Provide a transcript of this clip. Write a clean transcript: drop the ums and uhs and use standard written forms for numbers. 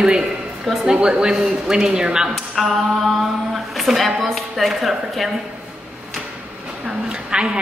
Wait. Go snack. What went in your mouth? Some apples that I cut up for Kelly. I